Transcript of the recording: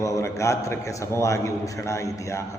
ಅವರ ಗಾತ್ರಕ್ಕೆ ಸಮವಾಗಿ ವೃಷಣ ಇದೆಯಾ?